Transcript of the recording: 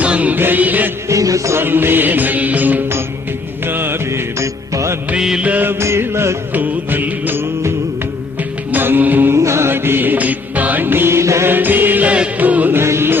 മംഗല്യത്തിനു സ്വർണ്ണേ നല്ലു. മങ്ങാതിരിപ്പാൻ നിലവിളക്കു നല്ലു. മങ്ങാതിരിപ്പാൻ നിലവിളക്കു നല്ലു.